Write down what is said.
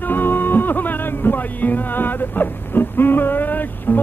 Tu m'hê 'nguaiato, me.